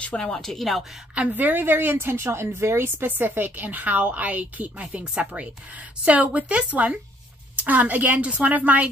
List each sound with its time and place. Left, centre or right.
0.0 s speech: left
0.4 s speech: centre
1.3 s a woman's voice: right
7.5 s a woman's voice: right